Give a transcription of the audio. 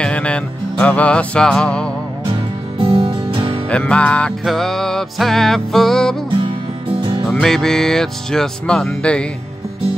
Of us all. And my cup's half full, or maybe it's just Monday.